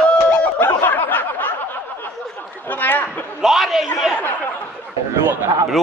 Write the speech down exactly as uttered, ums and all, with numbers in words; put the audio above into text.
ทำไมอ่ะ ร้อนไอ้เหี้ย ลวกอ่ะ